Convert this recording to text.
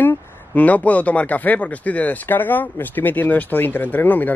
No puedo tomar café porque estoy de descarga. Me estoy metiendo esto de intraentreno, mirad.